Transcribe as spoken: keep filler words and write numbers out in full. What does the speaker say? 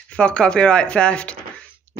For copyright theft.